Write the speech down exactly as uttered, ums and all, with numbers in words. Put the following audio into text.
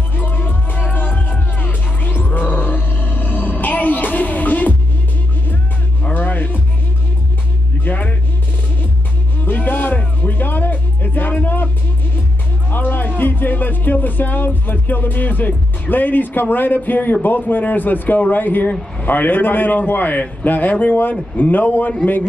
All right. You got it? We got it. We got it? Is that enough? All right, D J, let's kill the sounds. Let's kill the music. Ladies, come right up here. You're both winners. Let's go right here. All right, everybody be quiet. Now, everyone, no one make